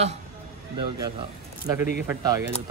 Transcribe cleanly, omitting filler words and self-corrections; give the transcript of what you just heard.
देखो क्या था, लकड़ी की फट्टा आ गया जूता।